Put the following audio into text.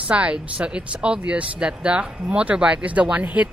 Side, so it's obvious that the motorbike is the one hit.